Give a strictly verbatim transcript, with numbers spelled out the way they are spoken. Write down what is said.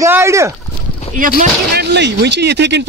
गाड़ि। यथ मा हैंडलٕے وۄنۍ چھِ یِتھَے کٔنۍ۔